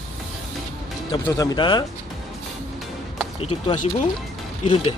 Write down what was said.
자, 물청소합니다. 이쪽도 하시고 이런데.